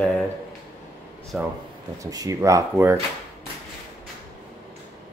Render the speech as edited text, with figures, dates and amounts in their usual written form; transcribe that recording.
Bad. So got some sheetrock work.